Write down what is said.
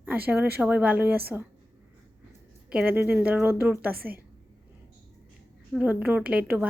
আশা করি সবাই ভালোই আছো। কেটে দুদিন ধরে রোদ্র উঠতেছে, রোদ্র উঠলে একটু।